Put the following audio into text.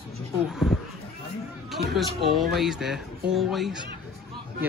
Oh, keeper's always there. Always. You